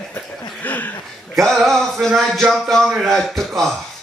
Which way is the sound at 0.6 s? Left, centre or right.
Left.